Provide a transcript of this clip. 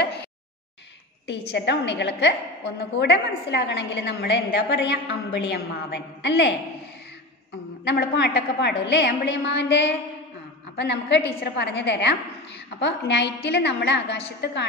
ടീച്ചറുടെ ഉണ്ണികൾക്ക് ഒന്നുകൂടെ മനസ്സിലാകണമെങ്കിൽ നമ്മൾ എന്താ പറയുക? അമ്പിളിയമ്മാവൻ അല്ലേ? നമ്മൾ പാട്ടൊക്കെ പാടും അല്ലേ അമ്പിളിയമ്മാവന്റെ? അപ്പം നമുക്ക് ടീച്ചർ പറഞ്ഞു തരാം. അപ്പോൾ നൈറ്റിൽ നമ്മൾ ആകാശത്ത്